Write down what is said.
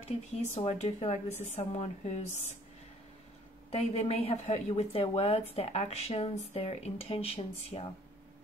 Here, so I do feel like this is someone who's, they may have hurt you with their words, their actions, their intentions here.